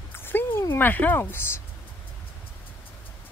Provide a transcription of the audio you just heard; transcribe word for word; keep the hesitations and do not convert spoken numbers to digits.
Cleaning my house.